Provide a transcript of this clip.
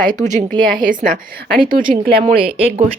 तू जिंकली आहेस ना, आणि तू जिंकल्यामुळे एक गोष्ट.